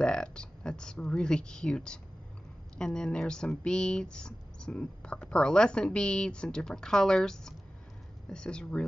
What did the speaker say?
That. That's really cute. And then there's some beads, some pearlescent beads in different colors. This is really